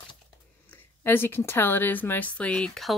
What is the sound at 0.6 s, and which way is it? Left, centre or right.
Speech, left.